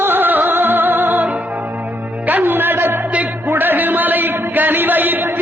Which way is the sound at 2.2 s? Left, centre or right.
Right.